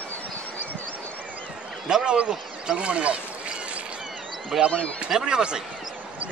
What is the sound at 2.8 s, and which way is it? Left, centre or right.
Speech, right.